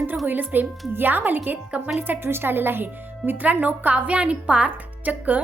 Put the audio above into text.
नंतर होईलच प्रेम या मालिकेत कमालीचा ट्विस्ट आलेला आहे. मित्रांनो, काव्या आणि पार्थ चक्क.